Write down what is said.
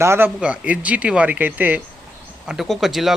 దాదాపుగా ఎస్జిటి వారికి అయితే అంటే ఒక్కొక్క జిల్లాలో.